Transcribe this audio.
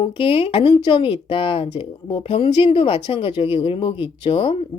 반응점이 있다. 이제 뭐 병진도 마찬가지 여기 을목이 있죠.